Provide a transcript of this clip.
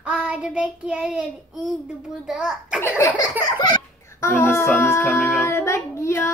When the sun is coming up.